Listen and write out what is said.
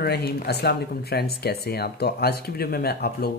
रहीम। अस्सलाम वालेकुम फ्रेंड्स, कैसे हैं आप? तो आज की वीडियो में मैं आप लोगों